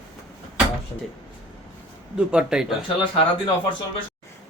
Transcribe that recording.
দুপাট্টা এটা। ইনশাআল্লাহ সারাদিন অফার চলবে।